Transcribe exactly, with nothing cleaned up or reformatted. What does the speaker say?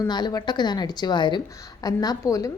നാല് വട്ടമൊക്കെ ഞാൻ അടിച്ച് വാരും. എന്നാൽ പോലും.